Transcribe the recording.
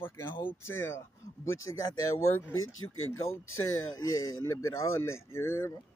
Fucking hotel. But you got that work, bitch, you can go tell. Yeah, a little bit of all that, you hear me?